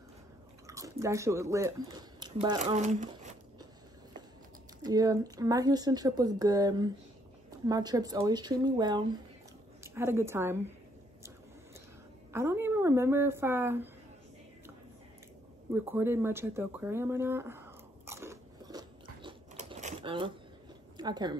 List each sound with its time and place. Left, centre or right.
0.7 s speech: centre
4.8 s speech: centre
12.3 s speech: centre
15.7 s a sound: centre
19.5 s typewriter: right
21.0 s speech: centre